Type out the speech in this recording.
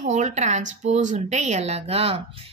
Whole transpose ఉంటే ఎలాగా?